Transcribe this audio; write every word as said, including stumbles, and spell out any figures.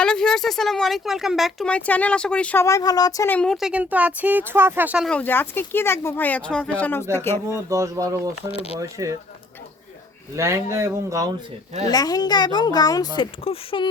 Hello viewers, আসসালামু আলাইকুম, welcome back to my channel. আশা করি সবাই ভালো আছেন। এই মুহূর্তে কিন্তু আছি ছোঁয়া ফ্যাশন হাউসে। আজকে কি দেখবো ভাইয়া ছোঁয়া ফ্যাশন হাউস থেকে? দেখাবো দশ বারো বছরের বয়সের লেহেঙ্গা এবং গাউন সেট। হ্যাঁ, লেহেঙ্গা এবং গাউন সেট, খুব সুন্দর।